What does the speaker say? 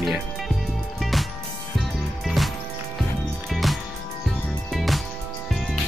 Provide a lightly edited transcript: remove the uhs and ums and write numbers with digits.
Ya.